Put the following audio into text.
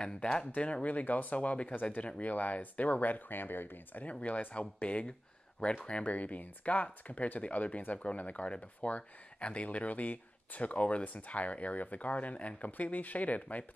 And that didn't really go so well because I didn't realize they were red cranberry beans. I didn't realize how big red cranberry beans got compared to the other beans I've grown in the garden before. And they literally took over this entire area of the garden and completely shaded my